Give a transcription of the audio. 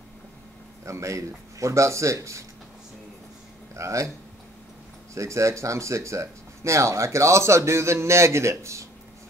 I made it. What about 6? 6. Okay. 6x times 6x. Now, I could also do the negatives.